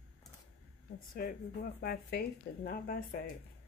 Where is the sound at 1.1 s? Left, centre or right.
Left.